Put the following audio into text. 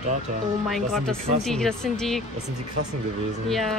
Oh mein Gott, das sind die. Das sind die krassen gewesen. Ja.